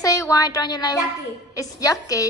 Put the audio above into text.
See why don't you like? Yucky. It's yucky.